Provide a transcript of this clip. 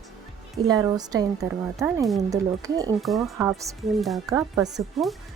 ఇలా రోస్ట్ అయిన తర్వాత నేను ఇందులోకి ఇంకో హాఫ్ స్పూన్ దాకా పసుపు,